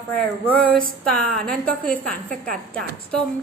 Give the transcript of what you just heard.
แฟเวอร์สตาร์นั่นก็คือสารสกัดจากส้ม